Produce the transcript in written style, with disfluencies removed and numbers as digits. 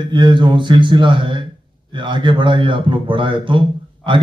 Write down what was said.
ये जो सिलसिला है, ये आगे बढ़ाइए, आप लोग बढ़ाए तो आगे।